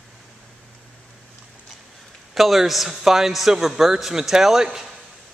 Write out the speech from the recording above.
Colors fine silver birch metallic.